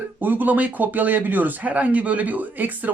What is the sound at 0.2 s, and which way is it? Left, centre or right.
Speech, right.